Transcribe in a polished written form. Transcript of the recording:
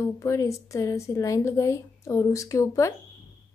ऊपर इस तरह से लाइन लगाई और उसके ऊपर।